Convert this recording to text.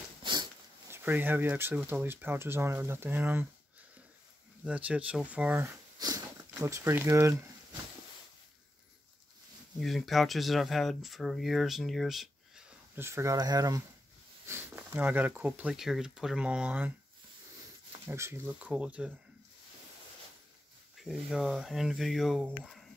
It's pretty heavy actually with all these pouches on it with nothing in them. That's it so far. Looks pretty good. Using pouches that I've had for years and years. Just forgot I had them. Now I got a cool plate carrier to put them all on. Actually look cool with it. Okay, end video.